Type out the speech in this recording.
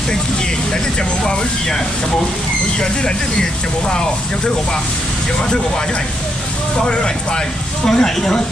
这内底食无饱，要去啊，食无，我去啊，这内底食无饱吼，要退500，要我退500，这包了来100，包起来。